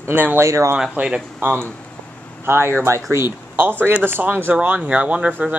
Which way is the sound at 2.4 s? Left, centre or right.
Right.